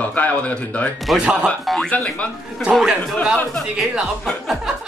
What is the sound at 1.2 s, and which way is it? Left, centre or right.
Speech, centre.